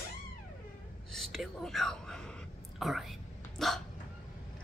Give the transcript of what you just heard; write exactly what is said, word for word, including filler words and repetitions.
Still oh no. Alright.